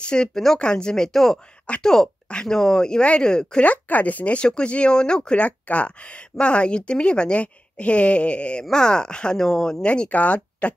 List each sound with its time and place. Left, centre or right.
0.0 s speech: left
3.6 s speech: left
4.4 s speech: left
5.4 s speech: left; by 9.8 s centre
10.0 s speech: left